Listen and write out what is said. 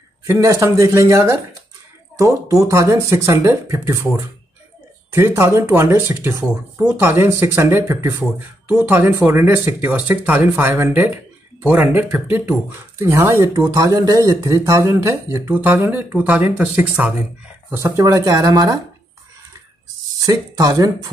फिर नेक्स्ट हम देख लेंगे अगर तो 2654, 3264, 2654, 2460 और 6500, 452। तो यहाँ ये 2000 है, ये 3000 है, ये 2000 है, 2000 तो 6000। तो सबसे बड़ा क्या आ रहा है हमारा 6400।